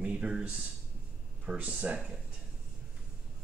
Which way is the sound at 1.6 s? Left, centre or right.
Right.